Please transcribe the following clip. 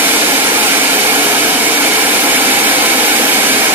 (no speech)